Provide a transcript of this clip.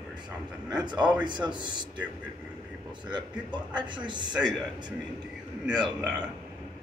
Or something. That's always so stupid when people say that. People actually say that to me. Do you know that?